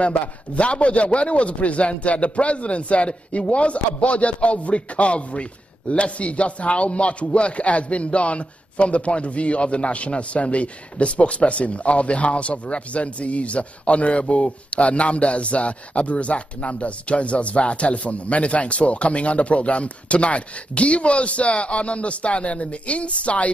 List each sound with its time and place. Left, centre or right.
0.0 s a man's voice: left